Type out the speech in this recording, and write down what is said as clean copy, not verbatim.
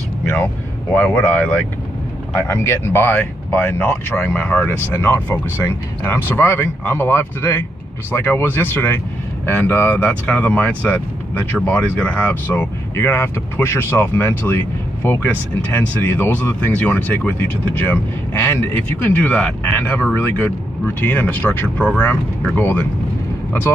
You know, why would I? Like, I'm getting by by not trying my hardest and not focusing, and I'm surviving. I'm alive today, just like I was yesterday. And that's kind of the mindset that your body's gonna have. So you're gonna have to push yourself mentally, focus, intensity. Those are the things you wanna take with you to the gym. And if you can do that and have a really good routine and a structured program, you're golden. That's all.